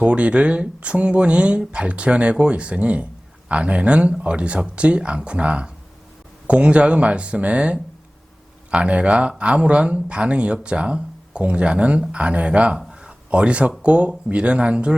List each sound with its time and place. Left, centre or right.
0.0 s speech: right